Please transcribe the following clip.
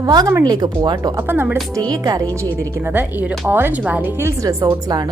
വാഗമണിലേക്ക് പോവാട്ടോ. അപ്പം നമ്മുടെ സ്റ്റേ ഒക്കെ അറേഞ്ച് ചെയ്തിരിക്കുന്നത് ഈ ഒരു orange Valley hills റിസോർട്ട്സിലാണ്.